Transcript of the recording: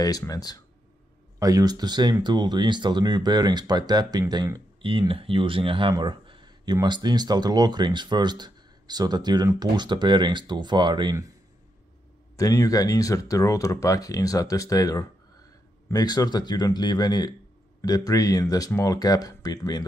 Placements. I used the same tool to install the new bearings by tapping them in using a hammer. You must install the lockrings first so that you don't push the bearings too far in. Then you can insert the rotor back inside the stator. Make sure that you don't leave any debris in the small gap between the